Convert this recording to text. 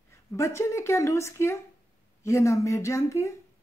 बच्चे ने क्या लूज किया ये ना मेड जानती है।